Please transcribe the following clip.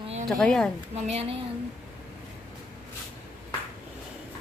Tsaka yan. Mamaya na yan.